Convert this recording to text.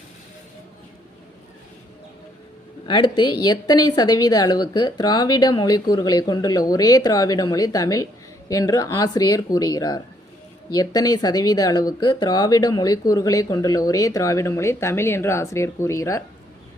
அடுத்து எத்தனை சதவீத அளவுக்கு திராவிட மொழிக்கூறுகளை கொண்டுள்ள ஒரே திராவிட மொழி தமிழ் என்று ஆசிரியர் கூறுகிறார்? எத்தனை சதவீத அளவுக்கு திராவிட மொழிக்கூறுகளை கொண்டுள்ள ஒரே திராவிட மொழி தமிழ் என்று ஆசிரியர் கூறுகிறார்?